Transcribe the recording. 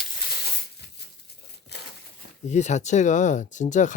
이게 자체가 진짜.